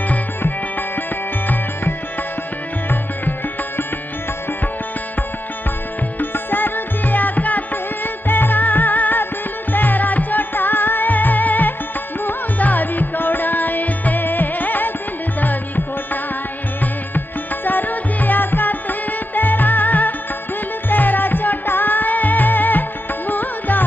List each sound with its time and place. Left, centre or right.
2.9 s music: left
6.1 s music: left
17.6 s music: left